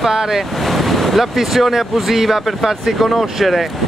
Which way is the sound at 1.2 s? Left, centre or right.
Centre.